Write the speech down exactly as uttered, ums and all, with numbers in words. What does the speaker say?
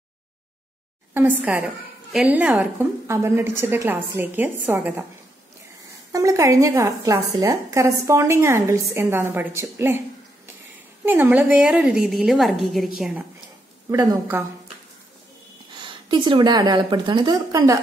നമസ്കാരം, എല്ലാവർക്കും അപർണ ടീച്ചറുടെ ക്ലാസ്സിലേക്ക് സ്വാഗതം. നമ്മൾ കഴിഞ്ഞ ക്ലാസ്സിൽ കറസ്പോണ്ടിങ് ആംഗിൾസ് എന്താണെന്ന് പഠിച്ചു അല്ലേ? ഇനി നമ്മൾ വേറൊരു രീതിയിൽ വർഗീകരിക്കുകയാണ്. ഇവിടെ നോക്കാം, ടീച്ചർ ഇവിടെ അടയാളപ്പെടുത്താണ്. ഇത് കണ്ട.